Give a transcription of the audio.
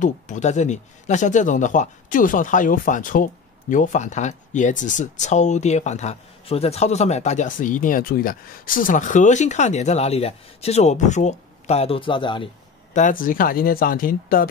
度不在这里。那像这种的话，就算它有反抽有反弹，也只是超跌反弹。所以在操作上面，大家是一定要注意的。市场的核心看点在哪里呢？其实我不说，大家都知道在哪里。大家仔细看今天涨停的。